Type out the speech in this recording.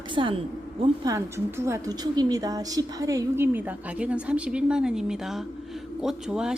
산 원판 중투가 두 촉입니다. 18에 6입니다. 가격은 31만원입니다. 꽃 좋아.